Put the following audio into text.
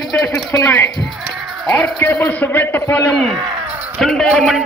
నిర్దేశిస్తున్నాయి. Are cables Vetapalem Chunduru.